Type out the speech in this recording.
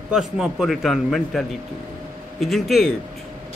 Cosmopolitan mentality, isn't it?